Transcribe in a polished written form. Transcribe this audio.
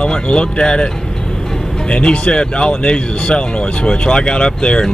I went and looked at it, and he said all it needs is a solenoid switch. Well, I got up there and